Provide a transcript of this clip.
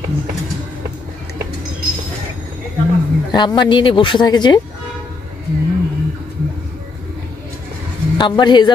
আম্মা নিয়ে নিয়ে বসে থাকে যে, আম্মার হেজাব।